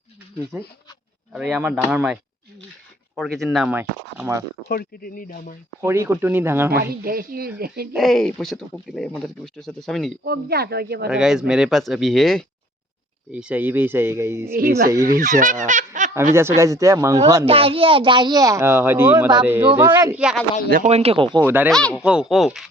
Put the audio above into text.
কি হৈছে? আৰু এই আমাৰ ডাঙৰ মাই, খৰকি চিন্তা মাই, আমাৰ খৰি কুটনি ডাঙৰ মাই। এই পইচাটো মোক দিলে, মোৰ তাত বস্তু আছে, চাবি নেকি? और गाइस, मेरे पास अभी है पैसा ही पैसा है गाइस, पैसा ही पैसा। আমি যাইছো গাইজ এতিয়া মাংস আনবা। অ, হয় দি, মই দাৰে। দেখো, এনকে কও, কও, ডাইৰেক্ট কও, কও।